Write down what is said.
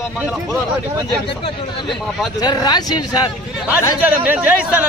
మంగళ బుధవారం నీ పని చేపిస్తాం. ఇది మా బాధ్యత. సార్ రాసింది సార్. రాసిచ్చారు, నేను చేయిస్తాను.